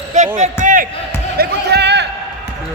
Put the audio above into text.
Back, back, back! 백코트!